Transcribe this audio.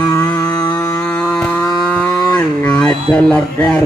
Aja leger.